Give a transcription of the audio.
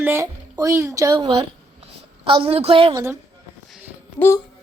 Oyuncağım var. Adını koyamadım. Bu.